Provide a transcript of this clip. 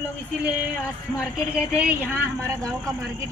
लोग इसीलिए आज मार्केट गए थे। यहाँ हमारा गांव का मार्केट।